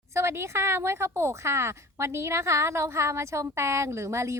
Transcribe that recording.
สวัสดีค่ะมวยข้าวปลูกค่ะ วันนี้นะคะเราพามาชมแปลงหรือมารี